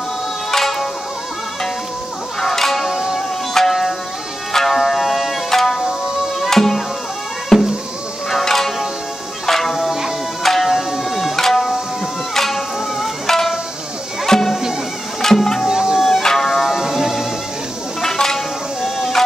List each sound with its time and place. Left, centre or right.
0.5 s music: centre
2.4 s music: centre
2.9 s music: centre
3.2 s music: centre
11.3 s music: centre
15.6 s music: centre
16.2 s music: centre
16.7 s music: centre
18.0 s a sound: centre
18.8 s music: centre